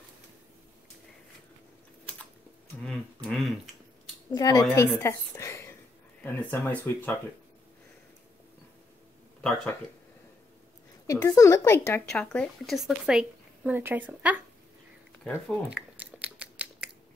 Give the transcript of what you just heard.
You got a taste test. And it's semi-sweet chocolate. Dark chocolate. It doesn't look like dark chocolate. It just looks like, I'm going to try some. Ah! Careful.